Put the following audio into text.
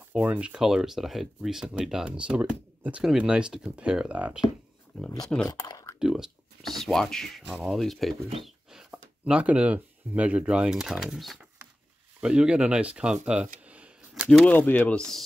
orange colors that I had recently done. So it's going to be nice to compare that. And I'm just going to do a swatch on all these papers. I'm not going to measure drying times, but you'll get a nice, you will be able to